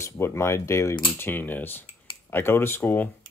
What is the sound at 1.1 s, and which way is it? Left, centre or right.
Speech, left.